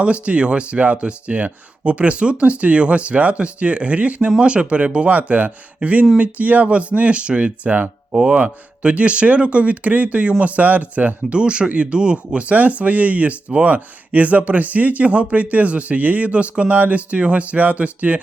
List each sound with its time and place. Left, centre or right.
0.0 s speech: right